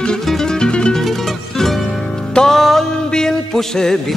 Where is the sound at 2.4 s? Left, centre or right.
Centre.